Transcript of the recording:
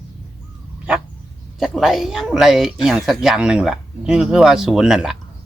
จักไรหยังไรอหยังสักอย่างหนึ่งล่ะนี่คือว่าศูนย์นั่นล่ะ